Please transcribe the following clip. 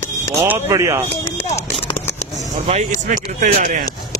बहुत बढ़िया। और भाई इसमें गिरते जा रहे हैं।